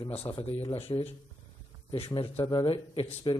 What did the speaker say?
Məsafədə yerləşir. 5 mərtəbəli eksper.